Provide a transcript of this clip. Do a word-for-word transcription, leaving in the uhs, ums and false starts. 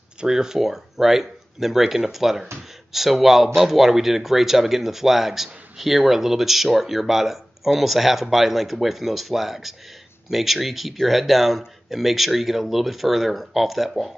Three or four, right? And then break into flutter. So while above water, we did a great job of getting the flags. Here we're a little bit short. You're about a, almost a half a body length away from those flags. Make sure you keep your head down and make sure you get a little bit further off that wall.